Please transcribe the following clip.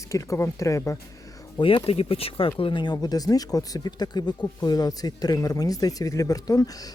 Скільки вам треба. О, я тоді почекаю, коли на нього буде знижка, от собі б таки би купила оцей тример. Мені здається, від Лібертон.